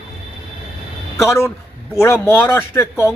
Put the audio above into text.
কারণ ওরা মহারাষ্ট্রে।